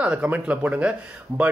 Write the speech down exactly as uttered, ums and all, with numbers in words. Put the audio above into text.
அதை கமெண்ட்ல போடுங்க. பட்.